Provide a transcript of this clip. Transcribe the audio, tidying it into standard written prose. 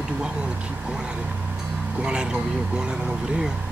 Do I want to keep going at it over here, going at it over there?